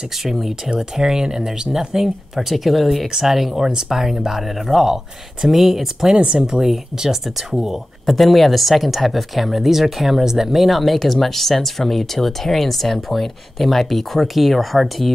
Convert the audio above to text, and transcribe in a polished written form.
Extremely utilitarian, and there's nothing particularly exciting or inspiring about it at all. To me, it's plain and simply just a tool. But then we have the second type of camera. These are cameras that may not make as much sense from a utilitarian standpoint. They might be quirky or hard to